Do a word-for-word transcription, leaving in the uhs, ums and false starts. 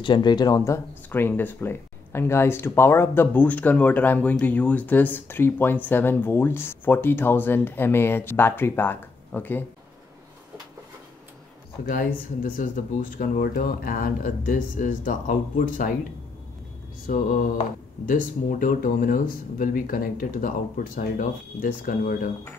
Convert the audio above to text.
Generated on the screen display. And guys, to power up the boost converter, I'm going to use this three point seven volts forty thousand milliamp hour battery pack. Okay, so guys, this is the boost converter and uh, this is the output side. So uh, this motor terminals will be connected to the output side of this converter.